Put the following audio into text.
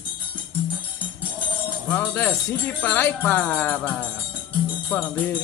Valdeci de Paraipaba, do pandeiro.